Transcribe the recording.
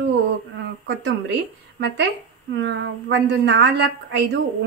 ಕೊತ್ತಂಬರಿ ಮತ್ತು ಒಂದು 4-5.